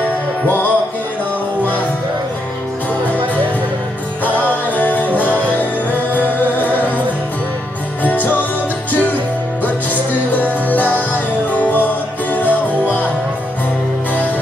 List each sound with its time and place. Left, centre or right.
4.2 s music: left
8.0 s music: left
10.3 s music: left